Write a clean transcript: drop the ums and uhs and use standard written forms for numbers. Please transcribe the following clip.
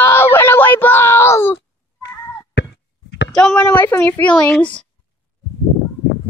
Run away, ball! Don't run away from your feelings.